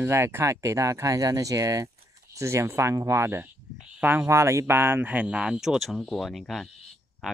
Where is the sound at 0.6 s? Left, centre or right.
Right.